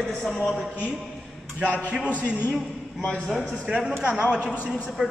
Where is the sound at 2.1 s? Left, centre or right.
Left.